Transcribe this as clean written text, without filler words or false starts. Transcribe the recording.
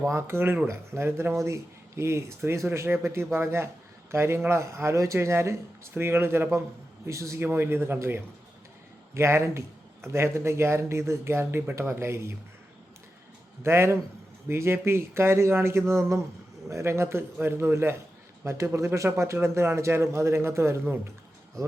വാക്കുകളിലൂടെ നരേന്ദ്രമോദി ഈ സ്ത്രീ സുരക്ഷയെപ്പറ്റി പറഞ്ഞ കാര്യങ്ങൾ ആലോചിച്ച് കഴിഞ്ഞാൽ സ്ത്രീകൾ ചിലപ്പം വിശ്വസിക്കുമോ ഇല്ലയെന്ന് കണ്ടറിയാം. ഗ്യാരണ്ടി, അദ്ദേഹത്തിന്റെ ഗ്യാരണ്ടി, ഇത് ഗ്യാരണ്ടി പെട്ടതല്ലായിരിക്കും. എന്തായാലും BJPക്കാർ കാണിക്കുന്നതൊന്നും രംഗത്ത് വരുന്നുമില്ല. മറ്റ് പ്രതിപക്ഷ പാർട്ടികൾ എന്ത് കാണിച്ചാലും അത് രംഗത്ത് വരുന്നുമുണ്ട്. അതുകൊണ്ട്.